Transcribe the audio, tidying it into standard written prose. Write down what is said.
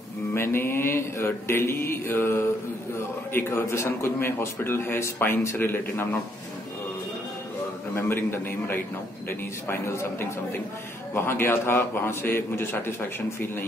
मैंने दिल्ली एक वसंत कुंज में हॉस्पिटल है स्पाइन से related, I am not remembering the name right now, Delhi spinal something something, वहाँ गया था। वहाँ से मुझे सेटिस्फैक्शन फील नहीं।